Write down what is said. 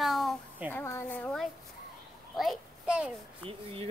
No, I want to right there. You.